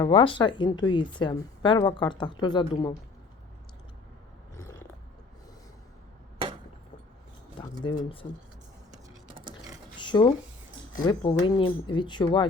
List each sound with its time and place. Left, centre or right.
0.0 s speech: left
4.5 s a sound: centre
7.6 s speech: centre
10.0 s speech: centre